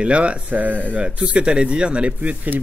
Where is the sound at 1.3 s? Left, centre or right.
Centre.